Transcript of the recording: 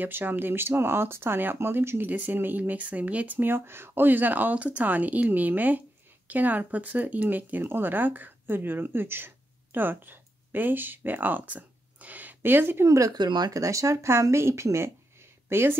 Yapacağım demiştim ama 6 tane yapmalıyım çünkü desenime ilmek sayım yetmiyor. O yüzden 6 tane ilmeğimi kenar patı ilmeklerim olarak örüyorum. 3, 4, 5 ve 6. Beyaz ipimi bırakıyorum arkadaşlar. Pembe ipimi beyaz